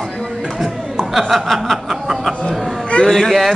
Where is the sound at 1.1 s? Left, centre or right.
Centre.